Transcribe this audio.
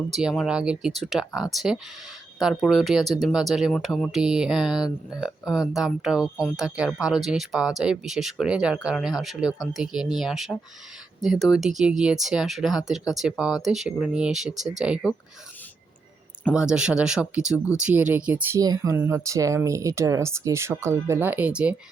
সবজি আমার আগের কিছুটা আছে। তারপরেও রিয়াজউদ্দিন বাজারে মোটামুটি দামটাও কম থাকে আর ভালো জিনিস পাওয়া যায় বিশেষ করে, যার কারণে আসলে ওখান থেকে নিয়ে আসা। যেহেতু ওইদিকে গিয়েছে আসলে হাতের কাছে পাওয়াতে সেগুলো নিয়ে এসেছে। যাই হোক, বাজার সাজার সব কিছু গুছিয়ে রেখেছি। এখন হচ্ছে আমি এটা আজকে সকালবেলা এই যে।